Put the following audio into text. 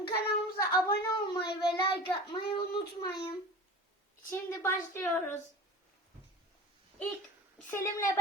Kanalımıza abone olmayı ve like atmayı unutmayın. Şimdi başlıyoruz. İlk Selim'le.